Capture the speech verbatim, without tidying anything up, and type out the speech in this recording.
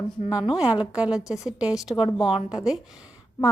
ఉంటున్నాను. యాలక్కాయలు వచ్చేసి టేస్ట్ కూడా బాగుంటుంది.